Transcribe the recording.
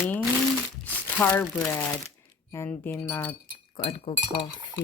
Star bread. And then mag kuan ko coffee.